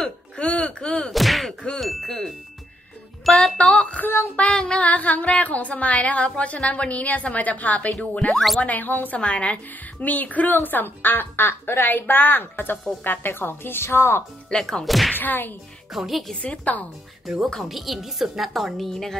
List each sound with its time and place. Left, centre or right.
0.0 s gasp: left
1.1 s a sound: centre
1.8 s music: centre
3.3 s a woman's voice: centre
3.6 s female singing: left
4.0 s whip: left
4.4 s female singing: left
4.8 s a woman's voice: left
9.2 s a woman's voice: left
14.5 s a woman's voice: centre
15.1 s whip: left
15.9 s a woman's voice: centre
16.4 s a woman's voice: left
17.6 s a woman's voice: centre